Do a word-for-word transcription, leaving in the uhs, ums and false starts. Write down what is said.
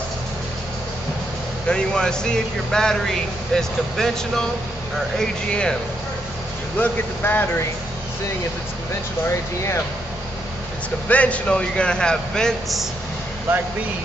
Now you wanna see if your battery is conventional or A G M. You look at the battery, seeing if it's conventional or A G M. If it's conventional, you're gonna have vents like these.